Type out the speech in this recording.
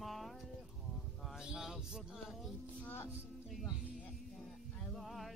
These are the parts of the rocket that I will be.